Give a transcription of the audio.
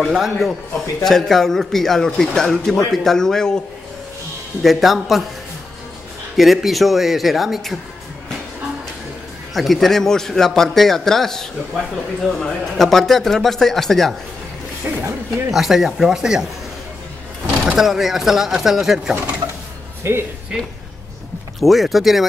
Orlando, Hospital. Cerca de un hospital, al hospital, al último hospital nuevo de Tampa. Tiene piso de cerámica. Aquí tenemos la parte de atrás. Los cuartos, los pisos de madera. La parte de atrás va hasta allá. Sí, abre, quiere. Hasta allá, pero hasta allá. Hasta la cerca. Sí, sí. Uy, esto tiene.